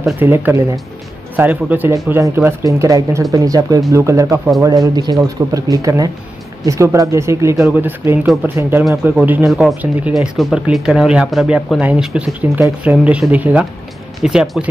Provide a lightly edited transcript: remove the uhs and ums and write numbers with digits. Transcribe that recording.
पर सिलेक्ट कर लेना है। सारे फोटो सिलेक्ट हो जाने के बाद स्क्रीन के right hand side पर नीचे आपको एक ब्लू कलर का फॉरवर्ड एरो दिखेगा, उसके ऊपर क्लिक करना है। इसके ऊपर आप जैसे ही क्लिक करोगे तो स्क्रीन के ऊपर सेंटर में आपको एक ओरिजिनल का ऑप्शन दिखेगा, इसके ऊपर क्लिक करना है और यहाँ पर अभी आपको 9:16 का एक फ्रेम रेशो दिखेगा, इसे आपको।